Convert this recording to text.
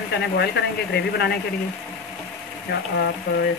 चने बॉयल करेंगे ग्रेवी बनाने के लिए, या आप।